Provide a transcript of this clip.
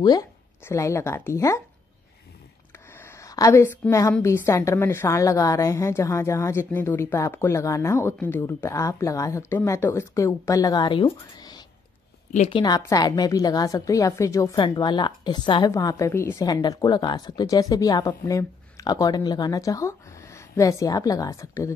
हुए सिलाई लगा दी है। अब इसमें हम बीच सेंटर में निशान लगा रहे हैं, जहाँ जहाँ जितनी दूरी पर आपको लगाना है उतनी दूरी पर आप लगा सकते हो। मैं तो इसके ऊपर लगा रही हूँ, लेकिन आप साइड में भी लगा सकते हो या फिर जो फ्रंट वाला हिस्सा है वहाँ पे भी इस हैंडल को लगा सकते हो। जैसे भी आप अपने अकॉर्डिंग लगाना चाहो वैसे आप लगा सकते हो।